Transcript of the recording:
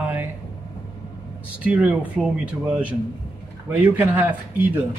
stereo flowmeter version, where you can have either